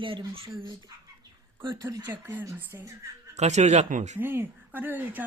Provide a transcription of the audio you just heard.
Şöyle götüreceklermiş seni. Kaçıracakmış. He, arayacak.